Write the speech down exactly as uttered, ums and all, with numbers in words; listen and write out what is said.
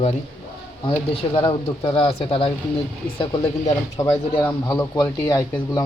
পারি। আমাদের দেশে যারা উদ্যোক্তারা আছে, তারা কিন্তু ইচ্ছা করলে কিন্তু এরকম সবাই যদি এরকম ভালো কোয়ালিটি আইপিএসগুলো।